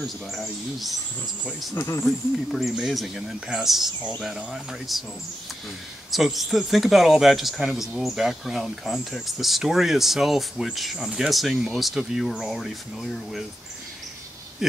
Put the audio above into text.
About how to use this place. It'd be pretty amazing, and then pass all that on, right? So think about all that just kind of as a little background context. The story itself, which I'm guessing most of you are already familiar with,